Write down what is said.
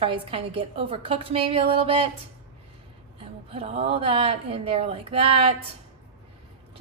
Fries kind of get overcooked maybe a little bit. And we'll put all that in there like that.